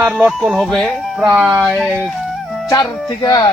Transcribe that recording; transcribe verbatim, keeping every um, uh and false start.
লটকল হবে প্রায় চার থেকে।